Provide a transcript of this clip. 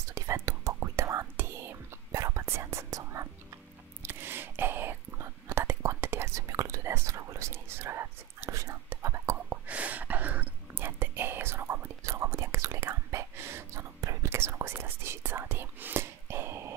Difetto un po' qui davanti, però pazienza, insomma. E notate quanto è diverso il mio gluteo destro da quello sinistro, ragazzi, allucinante. Vabbè, comunque niente, e sono comodi anche sulle gambe, sono proprio perché sono così elasticizzati. E